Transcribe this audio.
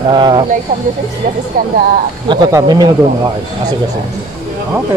Like from the just scan the QR Ito, may menu doon. Okay. Ah, sige, sige. Okay.